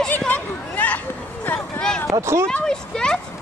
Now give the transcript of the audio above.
Gaat goed? Nou is dit?